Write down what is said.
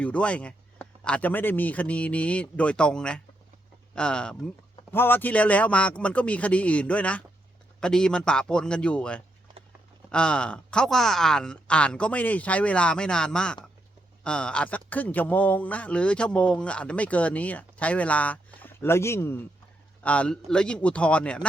อยู่ด้วยไง อาจจะไม่ได้มีคดีนี้โดยตรงนะ เพราะว่าที่แล้วๆมามันก็มีคดีอื่นด้วยนะ คดีมันปะปนกันอยู่ไง เขาก็อ่านก็ไม่ได้ใช้เวลาไม่นานมาก อาจสักครึ่งชั่วโมงนะหรือชั่วโมงอาจจะไม่เกินนี้ใช้เวลาแล้วยิ่ง อุทธรณ์เนี่ย